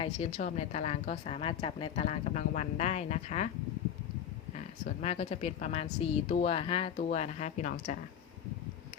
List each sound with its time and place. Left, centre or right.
0.3 s a woman's voice: left
4.5 s a woman's voice: left